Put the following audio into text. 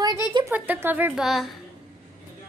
Where did you put the cover ba?